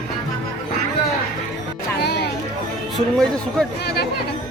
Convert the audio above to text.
सुरमईचं सुकट.